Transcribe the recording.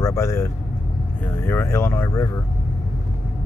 Right by the Illinois River.